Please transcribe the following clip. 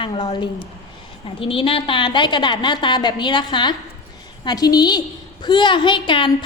ลอลิง ทีนี้หน้าตาได้กระดาษหน้าตาแบบนี้นะคะ ทีนี้เพื่อให้การ